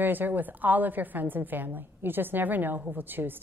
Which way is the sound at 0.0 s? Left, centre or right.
Right.